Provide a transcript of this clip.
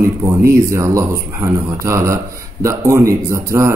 Ponize Allahu subhanahu wa ta'ala, da oni zatraže.